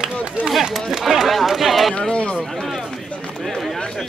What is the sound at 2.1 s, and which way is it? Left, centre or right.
Speech, left.